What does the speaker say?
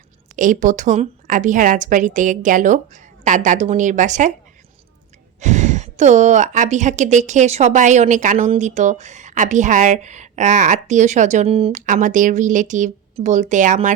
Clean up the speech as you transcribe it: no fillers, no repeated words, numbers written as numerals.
এই প্রথম আবিহা রাজবাড়িতে গেল তার দাদুমণির বাসায়। তো আবিহাকে দেখে সবাই অনেক আনন্দিত। আবিহার আত্মীয় স্বজন, আমাদের রিলেটিভ বলতে আমার।